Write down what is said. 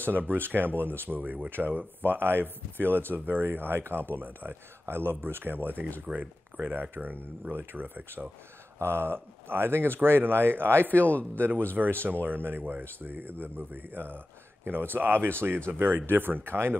Of Bruce Campbell in this movie, which I feel it's a very high compliment. I love Bruce Campbell. I think he's a great, great actor and really terrific. So I think it's great, and I feel that it was very similar in many ways, the movie. You know, it's obviously it's a very different kind of